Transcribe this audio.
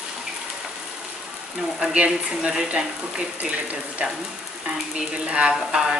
Now again simmer it and cook it till it is done, and we will have our